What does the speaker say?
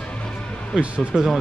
よし、お疲れ様。